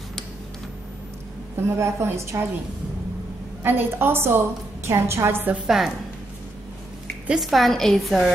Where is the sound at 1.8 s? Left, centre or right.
Right.